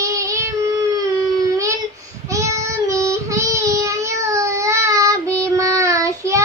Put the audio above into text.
Min ilmihi illa bima.